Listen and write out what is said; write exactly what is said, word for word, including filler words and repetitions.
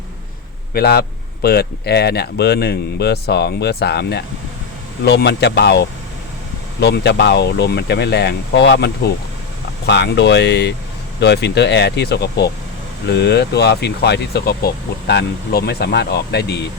เวลาเปิดแอร์เนี่ยเบอร์หนึ่งเบอร์สองเบอร์สามเนี่ย ลมมันจะเบา ลมจะเบา ลมมันจะไม่แรง เพราะว่ามันถูก ขวางโดยโดยฟิลเตอร์แอร์ที่สกปรกหรือตัว fin coil ที่สกปรกอุดตัน ลมไม่สามารถออกได้ดี